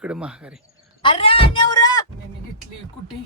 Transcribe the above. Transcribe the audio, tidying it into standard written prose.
इकडे महागारी. अरे नेवर. त्यांनी घेतली कुटी.